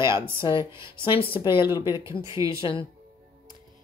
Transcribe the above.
So seems to be a little bit of confusion.